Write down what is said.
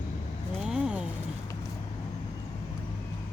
Yeah.